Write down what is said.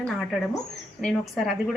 నాటడము. నేను ఒకసారి అది కూడా.